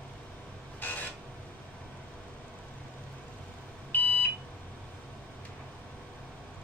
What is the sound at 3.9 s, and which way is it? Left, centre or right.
Smoke detector, left.